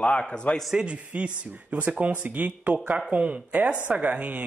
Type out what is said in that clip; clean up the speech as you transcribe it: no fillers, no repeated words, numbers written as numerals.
Placas, vai ser difícil de você conseguir tocar com essa garrinha.